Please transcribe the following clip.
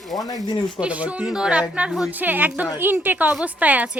অনেক দিন ইউজ করতে পারবেন। সুন্দর আপনার হচ্ছে একদম ইনটেক অবস্থায় আছে।